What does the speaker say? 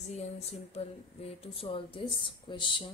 Easy and simple way to solve this question.